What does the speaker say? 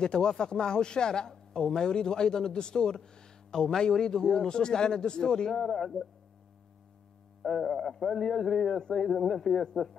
يتوافق معه الشارع أو ما يريده أيضا الدستور أو ما يريده نصوص الإعلان الدستوري. فليجري السيد المنفي.